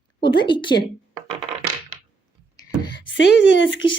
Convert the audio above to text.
Bu da 2. Sevdiğiniz kişi.